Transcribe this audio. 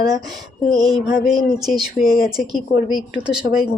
এইভাবেই নিচে শুয়ে গেছে, কি করবে, একটু তো সবাই।